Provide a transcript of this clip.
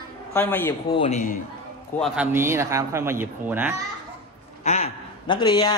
ค่อยมาหยิบครูนี่ครูเอาคำนี้นะครับ ค่อยมาหยิบครูนะ อ่ะนักเรียน